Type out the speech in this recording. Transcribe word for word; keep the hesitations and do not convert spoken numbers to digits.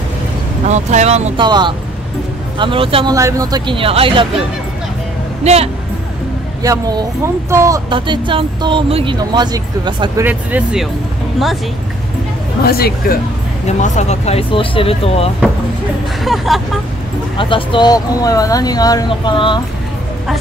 あの台湾のタワー、安室ちゃんのライブの時には I love ね。いやもう本当、伊達ちゃんと麦のマジックが炸裂ですよ。マジックマジックで、まさか改装してるとは。私と桃井は何があるのかな。